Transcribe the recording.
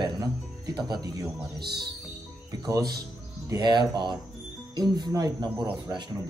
ན་འདི་ཏག་ཏག་བསྡད་ཀྱི་ཡོད་མ་རེད། Because there are infinite number of rational number.